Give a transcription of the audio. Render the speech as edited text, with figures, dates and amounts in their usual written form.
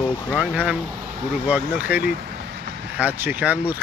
اوکراین هم گروه واگنر خیلی خط شکن بود.